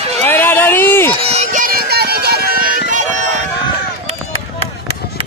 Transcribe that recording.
Hajrá, Dani! Gyerünk, gyerünk, Dani, gyerünk!